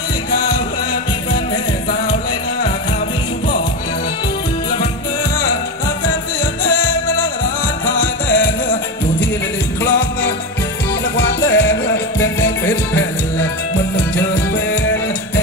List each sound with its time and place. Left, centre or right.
11.2 s music: left
12.2 s music: centre